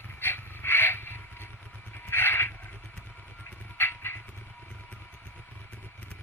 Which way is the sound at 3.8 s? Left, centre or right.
Left.